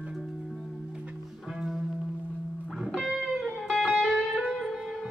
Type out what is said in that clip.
(no speech)